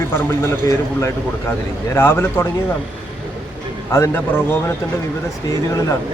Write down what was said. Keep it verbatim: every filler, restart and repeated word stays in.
പറമ്പിൽ എന്നുള്ള പേര് ഫുള്ളായിട്ട് കൊടുക്കാതിരിക്കുക. രാവിലെ തുടങ്ങിയതാണ്. അതിന്റെ പ്രകോപനത്തിന്റെ വിവിധ സ്റ്റേജുകളിലാണ്.